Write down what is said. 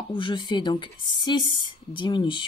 Où je fais donc 6 diminutions.